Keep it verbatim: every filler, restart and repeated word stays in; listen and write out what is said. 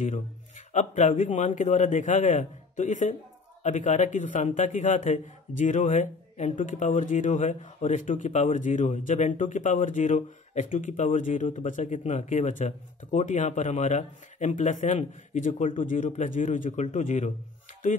Zero. अब प्रायोगिक मान के द्वारा देखा गया तो इस अभिकारक की जो सांद्रता की घात है जीरो है, एन टू की पावर जीरो है और एच टू की पावर जीरो है। जब एन टू की power zero, H two की पावर जीरो तो बचा कितना, के बचा। तो कोट यहाँ पर हमारा m plus n is equal to zero plus zero is equal to zero. तो ये।